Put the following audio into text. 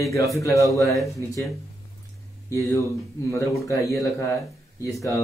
Graphic लगा हुआ है नीचे, ये जो मदरबोर्ड का है ये रखा है, ये इसका।